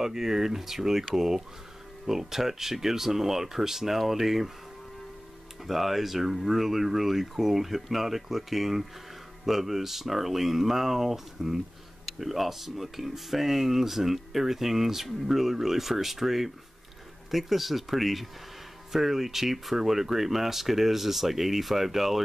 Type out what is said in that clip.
Dogeared. It's really cool little touch. It gives them a lot of personality. The eyes are really, really cool and hypnotic looking. Love his snarling mouth and the awesome looking fangs, and everything's really, really first rate. I think this is pretty fairly cheap for what a great mask it is. It's like $85.